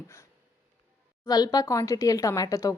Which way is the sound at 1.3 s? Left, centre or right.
Left.